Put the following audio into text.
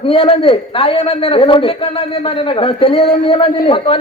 ನೀ ಏನಂದಿ? ನಾ ಏನಂದೆ? ಏನಂದಿ? ಕೊಡ್ಲಿಕ್ಕಣ್ಣ ಅಂದಿನ ನಿನಗ. ನಾನು తెలిಯದಂದಿ ಏನಂದಿನಿ? ಮತ್ತ್.